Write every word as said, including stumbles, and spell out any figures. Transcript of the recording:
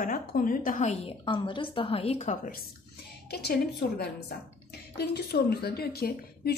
Konuyu daha iyi anlarız, daha iyi kavrarız. Geçelim sorularımıza. Birinci sorumuzda diyor ki